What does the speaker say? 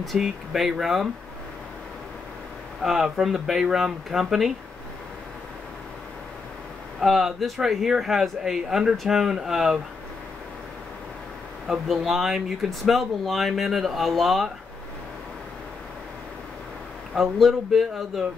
Antique Bay Rum from the Bayrum Company. This right here has a undertone of the lime. You can smell the lime in it a lot. A little bit of the